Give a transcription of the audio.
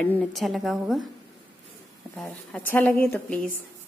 अच्छा लगा होगा। अगर अच्छा लगे तो प्लीज़।